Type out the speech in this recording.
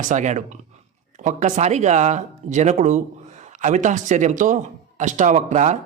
సాగాడు. ఒక్కసారిగా జనకుడు అమితాశ్చర్యంతో, అష్టావక్ర,